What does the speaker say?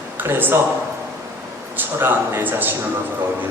그래서 초라한 내 자신으로 돌아오면.